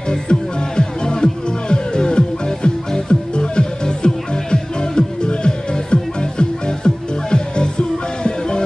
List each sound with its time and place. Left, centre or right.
0.1 s music: left